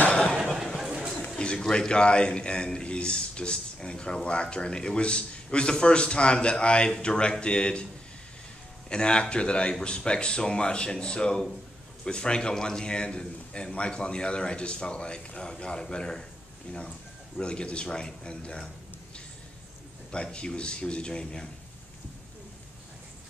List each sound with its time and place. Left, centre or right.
0.1 s a sound: centre
0.7 s a sound: centre
1.4 s a man's voice: centre
8.8 s a man's voice: centre
17.4 s a man's voice: centre
20.1 s a man's voice: centre